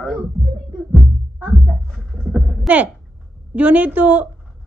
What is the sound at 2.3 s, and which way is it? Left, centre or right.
A woman's voice, centre.